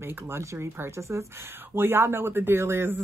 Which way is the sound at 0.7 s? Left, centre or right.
Right.